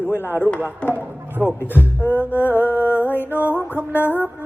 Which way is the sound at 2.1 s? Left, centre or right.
Left.